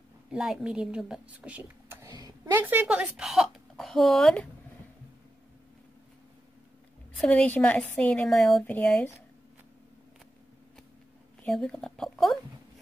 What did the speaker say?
Light medium jumbo squishy. Next we've got this popcorn. Some of these you might have seen in my old videos. Yeah, we've got that popcorn.